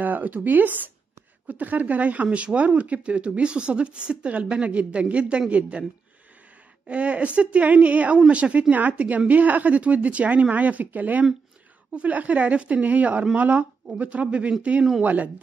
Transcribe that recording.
اتوبيس، كنت خارجه رايحة مشوار وركبت اتوبيس وصادفت ست غلبانه جدا جدا جدا. الست يعني إيه، أول ما شافتني قعدت جنبيها، اخدت ودت يعني معايا في الكلام، وفي الآخر عرفت ان هي أرملة وبتربي بنتين وولد.